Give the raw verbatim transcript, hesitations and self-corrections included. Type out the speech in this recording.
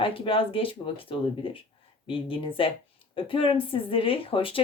Belki biraz geç bir vakit olabilir. Bilginize. Öpüyorum sizleri. Hoşça